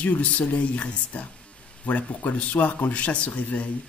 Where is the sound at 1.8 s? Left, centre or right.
Left.